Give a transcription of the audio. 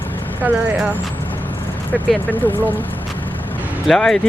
ก็เลยไปเปลี่ยนเป็นถุงลม แล้วไอ้ที่